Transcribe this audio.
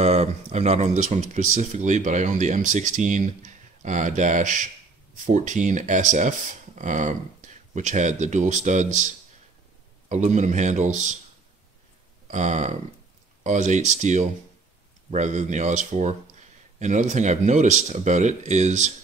I've not owned this one specifically, but I own the M16 14SF, which had the dual studs, aluminum handles, AUS 8 steel rather than the AUS 4. And another thing I've noticed about it is